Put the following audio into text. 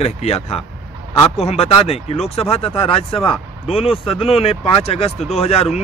किया था। आपको हम बता दें कि लोकसभा तथा राज्यसभा दोनों सदनों ने 5 अगस्त 2019।